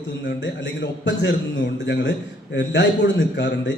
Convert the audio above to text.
നിന്നുകൊണ്ട് അല്ലെങ്കിൽ ഒപ്പം ചേർന്ന് നിന്നുകൊണ്ട് ഞങ്ങൾ എല്ലായ്പ്പോഴും നിൽക്കാറുണ്ട്.